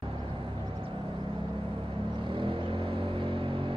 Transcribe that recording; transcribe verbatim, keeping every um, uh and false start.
(no speech)